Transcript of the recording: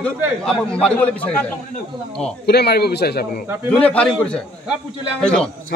আমাক মাৰিবলৈ বিচাৰিছে। কোনে মাৰিব বিচাৰিছে আপোনালোক? যোনে ফায়াৰিং কৰিছে সেইজন।